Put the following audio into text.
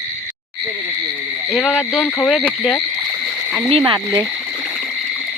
हे बघा, दोन खवळे भेटले आणि मी मारले.